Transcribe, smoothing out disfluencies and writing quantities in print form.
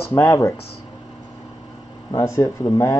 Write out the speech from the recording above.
Mavericks. Nice hit for the Mavs.